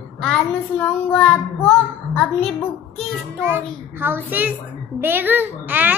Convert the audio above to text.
आज मैं सुनाऊंगा आपको अपनी बुक की story, houses big and.